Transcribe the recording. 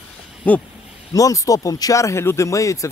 Ну, нон-стопом черги, люди миються.